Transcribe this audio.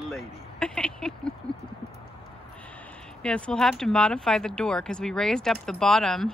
Lady. Yes, we'll have to modify the door because we raised up the bottom.